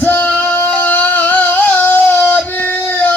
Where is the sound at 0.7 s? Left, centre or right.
Left.